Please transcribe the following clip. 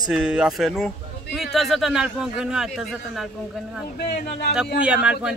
Se afè nou? Wi, tanzantan n al pran grenn rad, tanzantan n al pran grenn rad. Tankou yè m al pran.